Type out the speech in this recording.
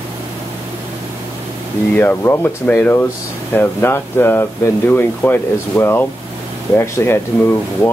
The Roma tomatoes have not been doing quite as well. We actually had to move